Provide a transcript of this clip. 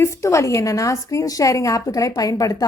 Fifth வழி என்னன்னா, screen sharing ஆப்புகளை பயன்படுத்த.